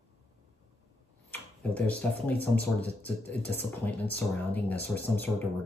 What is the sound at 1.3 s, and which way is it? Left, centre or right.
Speech, centre.